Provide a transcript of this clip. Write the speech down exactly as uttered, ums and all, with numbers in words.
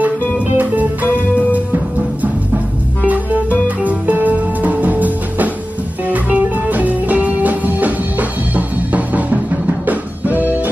(no speech)